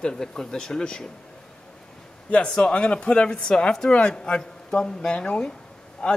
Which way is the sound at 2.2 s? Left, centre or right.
Left.